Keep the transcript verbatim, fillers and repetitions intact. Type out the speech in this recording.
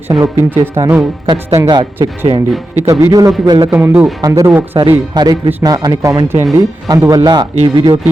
లో పిన్ చేస్తాను, ఖచ్చితంగా చెక్ చేయండి. ఇక వీడియోలోకి వెళ్ళక ముందు అందరూ ఒకసారి హరే కృష్ణ అని కామెంట్ చేయండి. అందువల్ల ఈ వీడియోకి.